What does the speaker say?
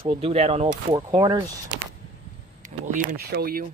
We'll do that on all four corners. And we'll even show you.